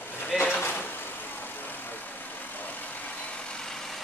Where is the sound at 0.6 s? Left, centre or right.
Left.